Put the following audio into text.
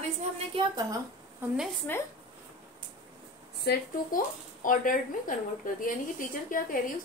इसमें हमने क्या कहा, हमने इसमें सेट 2 को ऑर्डर्ड में कन्वर्ट कर दिया, यानी कि टीचर क्या कह रही है।